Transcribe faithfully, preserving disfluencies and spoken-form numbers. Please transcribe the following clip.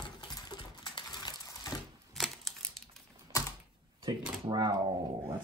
Take Growl. That's